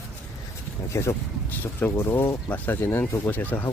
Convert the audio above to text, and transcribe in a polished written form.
계속 지속적으로 마사지는 그곳에서 하고.